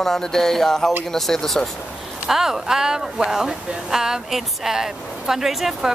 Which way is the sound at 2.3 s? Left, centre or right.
Centre.